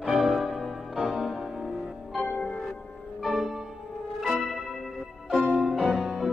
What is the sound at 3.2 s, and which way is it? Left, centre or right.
Music, centre.